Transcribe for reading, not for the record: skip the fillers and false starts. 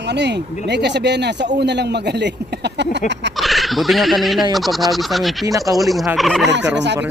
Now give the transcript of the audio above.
Ano eh, may kasabihan na sa una lang magaling. Buti nga kanina yung paghagis namin, pinakahuling hagis na nagkaroon pa rin.